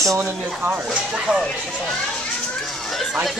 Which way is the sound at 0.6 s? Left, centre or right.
Right.